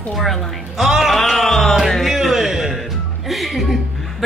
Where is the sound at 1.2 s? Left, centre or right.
Centre.